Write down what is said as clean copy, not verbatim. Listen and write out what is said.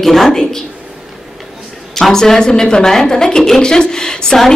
गिरा देगी। आप सल्लल्लाहु अलैहि वसल्लम ने फरमाया था ना कि एक शख्स सारी